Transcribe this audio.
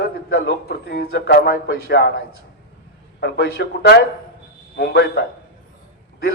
तिथल्या लोकप्रतिनिधीचं काम आहे पैसे आणायचं. आणि पैसे कुठं आहेत? मुंबईत आहेत.